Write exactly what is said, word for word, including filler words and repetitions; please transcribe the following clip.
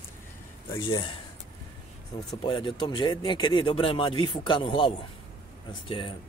Takže som chcel povedať o tom, že niekedy je dobré mať vyfúkanú hlavu. Proste.